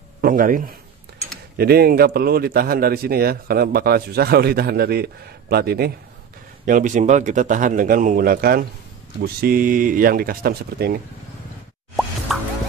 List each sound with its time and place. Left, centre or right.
0.2 s a man's voice: right
12.3 s music: centre